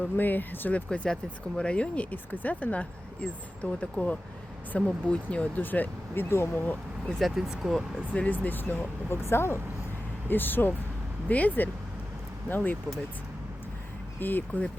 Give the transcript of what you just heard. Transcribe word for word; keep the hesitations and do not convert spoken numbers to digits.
Ми жили в Козятинському районі, і з Козятина, із того такого самобутнього, дуже відомого Козятинського залізничного вокзалу, ішов дизель на Липовець. І коли